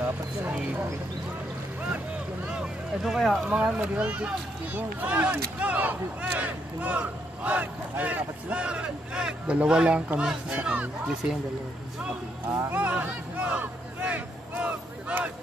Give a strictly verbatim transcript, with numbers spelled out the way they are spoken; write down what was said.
Dapat sa A B. Ito kaya, mga medical kit dito sa A B. Ay, apat sila? Dalawa lang kami sa sakay. Kasi yung dalawa sa kabila. Ah.